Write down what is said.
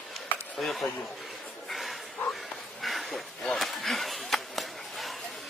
Остается один. Ладно.